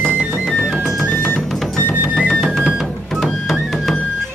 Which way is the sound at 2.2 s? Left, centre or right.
Centre.